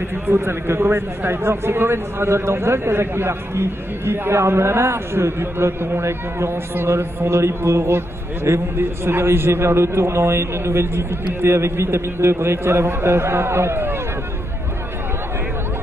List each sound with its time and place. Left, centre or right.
0.1 s a man's voice: right